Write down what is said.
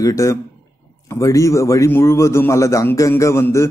வழி முழுவதும் அல்லது அங்கங்கே வந்து.